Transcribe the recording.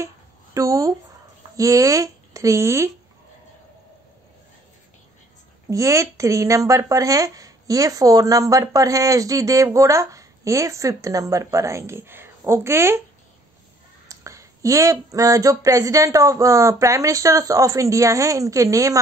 2, ये 3, ये 3 नंबर पर है, ये 4 नंबर पर है HD Deve Gowda, ये 5th number पर आएंगे। ओके, ये जो president of prime minister of India हैं, इनके नेम।